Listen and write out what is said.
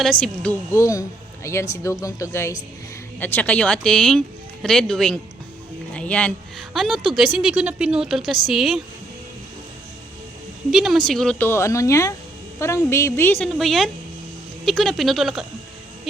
Pala si Dugong. Ayan, si Dugong to, guys. At saka yung ating red wing. Ayan. Ano to, guys? Hindi ko na pinutol kasi. Hindi naman siguro to ano niya. Parang babies. Ano ba yan? Hindi ko na pinutol.